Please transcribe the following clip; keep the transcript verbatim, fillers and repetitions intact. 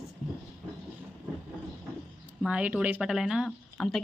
మావి two days బట్టలైనా అంత.